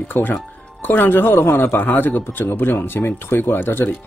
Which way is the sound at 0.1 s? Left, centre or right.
Left.